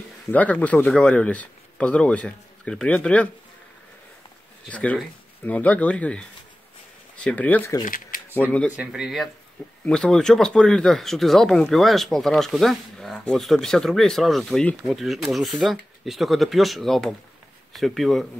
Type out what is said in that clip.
Да, как мы с тобой договаривались. Поздоровайся. Скажи привет, привет. И скажи, ну да, говори, говори. Всем привет, скажи. Вот мы Всем привет. Мы с тобой что поспорили-то, что ты залпом выпиваешь полторашку, да? Да. Вот 150 рублей сразу же твои. Вот ложу сюда. Если только допьешь залпом. Все, пиво.